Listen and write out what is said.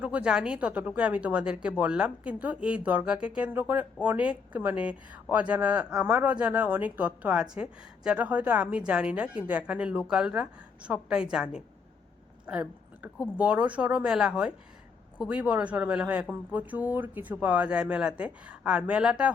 জানি ততটুকু আমি তোমাদেরকে বললাম। কিন্তু এই দরগাকে কেন্দ্র করে অনেক মানে অজানা, আমার অজানা অনেক তথ্য আছে যেটা হয়তো আমি জানি না, কিন্তু এখানে লোকালরা সবটাই জানে। আর একটা খুব বড় সড়ো মেলা হয়, খুবই বড় সড়ো মেলা হয়। এখন প্রচুর কিছু পাওয়া যায় মেলাতে। আর মেলাটা।